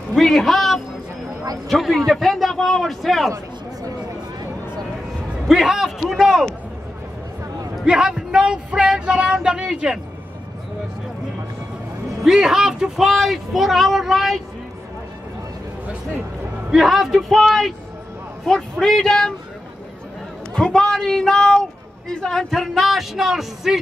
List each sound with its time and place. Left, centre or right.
0.1 s music: centre
1.7 s speech: centre
5.5 s speech: centre
7.8 s a sound: centre
12.2 s speech: centre
16.7 s speech: centre
20.5 s speech: centre